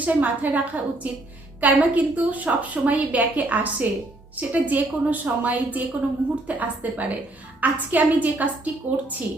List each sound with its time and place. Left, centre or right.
0.0 s a woman's voice: right